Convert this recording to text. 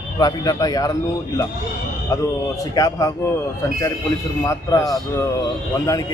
Traffic data ಯಾರಲ್ಲೂ ಇಲ್ಲ. ಅದು ಸಿಕ್ಯಾಬ್ ಹಾಗೂ ಸಂಚಾರಿ ಪೊಲೀಸರು ಮಾತ್ರ ಅದು ಹೊಂದಾಣಿಕೆ.